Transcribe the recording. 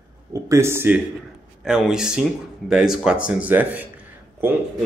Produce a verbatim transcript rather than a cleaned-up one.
O P C é um i cinco dez quatrocentos F com